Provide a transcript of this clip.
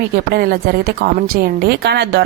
మీకు ఎప్పుడైనా ఇలా జరిగితే కామెంట్ చేయండి. కానీ అది.